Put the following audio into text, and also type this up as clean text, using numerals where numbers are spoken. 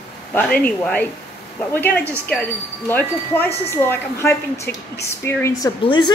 But anyway, but we're going to just go to local places. Like, I'm hoping to experience a blizzard.